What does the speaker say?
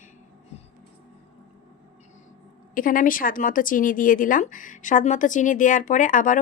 এখানে আমি স্বাদ মতো চিনি দিয়ে দিলাম। স্বাদ মতো চিনি দেওয়ার পরে আবারও